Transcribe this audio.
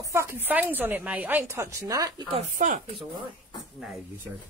Fucking fangs on it, mate. I ain't touching that. You go fuck. He's alright. No, you're joking.